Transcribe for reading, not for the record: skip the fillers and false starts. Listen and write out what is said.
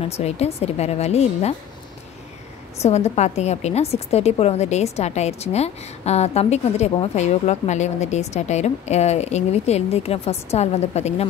சொல்லிட்டு சரி வேறு வழி இல்லை. ஸோ வந்து பார்த்தீங்க அப்படின்னா 6:30 போல் வந்து டே ஸ்டார்ட் ஆயிடுச்சுங்க. தம்பிக்கு வந்துட்டு எப்போவுமே 5 o'clock மேலேயே வந்து டே ஸ்டார்ட் ஆயிரும். எங்கள் வீட்டில் எழுந்திருக்கிற ஃபஸ்ட் ஆள் வந்து பார்த்திங்கன்னா.